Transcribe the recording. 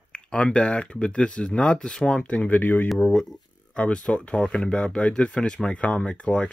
I'm back, but this is not the Swamp Thing video I was talking about, but I did finish my comic collection.